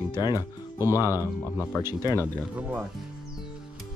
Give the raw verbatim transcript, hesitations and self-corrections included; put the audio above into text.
Interna. Vamos lá na, na parte interna, Adriano? Vamos lá.